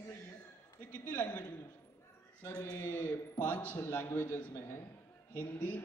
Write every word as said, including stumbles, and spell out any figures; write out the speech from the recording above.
रही है, ये कितनी लैंग्वेज में है? सर, ये पांच लैंग्वेजेस में है, हिंदी।